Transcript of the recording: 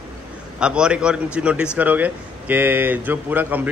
आप और एक और चीज़ नोटिस करोगे कि जो पूरा कंप्लीट।